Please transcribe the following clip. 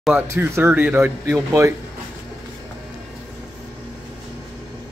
Lot 230 at Ideal Bite.